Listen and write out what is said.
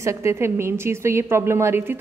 सकते थे, मेन चीज़ तो ये प्रॉब्लम आ रही थी।